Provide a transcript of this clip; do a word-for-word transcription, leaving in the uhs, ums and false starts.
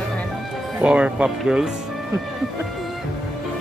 Powerpuff Girls.